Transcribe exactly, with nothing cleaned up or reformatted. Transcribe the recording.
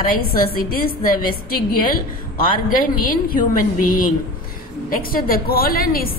Arises. It is the vestigial organ in human being. Next, the colon is.